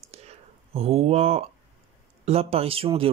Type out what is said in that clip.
هو l'apparition ديال.